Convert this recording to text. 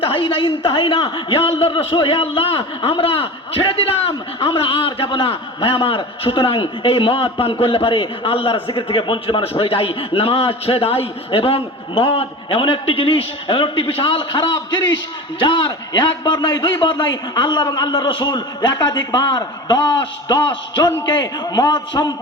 ইনতাহাইনা ইনতাহাইনা, ইয়া আল্লাহর রাসূল, ইয়া আল্লাহ, আমরা ছেড়ে দিলাম, আমরা আর যাব না। ভাই আমার, সুতরাং এই মদ পান করলে পারে আল্লাহর জিকির থেকে বঞ্চিত মানুষ হয়ে যায়, নামাজ ছেড়ে দেয়। এবং মদ এমন একটি জিনিস, এমন একটি বিশাল খারাপ জিনিস, যার একবার নাই দুইবার নাই, আল্লাহ এবং আল্লাহর রসুল একাধিকবার 10-10 জনকে মদ।